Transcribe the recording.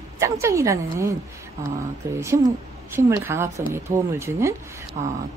짱짱이라는 그 식물 광합성에 도움을 주는.